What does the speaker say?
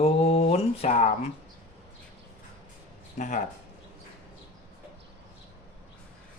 03นะครับ